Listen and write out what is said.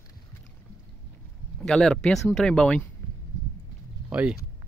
Galera, pensa no trem bom, hein? Olha aí.